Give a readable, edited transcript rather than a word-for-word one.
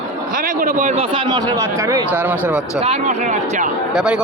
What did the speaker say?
আরে করে বয়স বা 4 মাসের বাচ্চা রে। 4 মাসের বাচ্চা। 4 মাসের বাচ্চা। ব্যাপারী।